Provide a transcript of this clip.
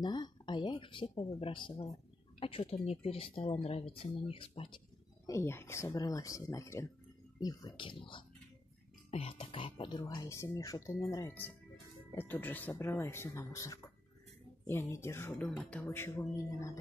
А я их все повыбрасывала. А что-то мне перестало нравиться на них спать. И я их собрала все нахрен и выкинула. А я такая подруга, если мне что-то не нравится, я тут же собрала и все на мусорку. Я не держу дома того, чего мне не надо.